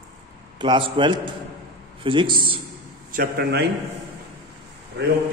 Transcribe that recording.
Class 12th Physics, Chapter 9, ray.